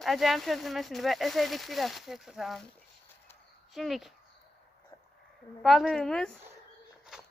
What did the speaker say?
Acayip çözülmesini bekleseydik biraz yoksa tamam. Şimdi balığımız.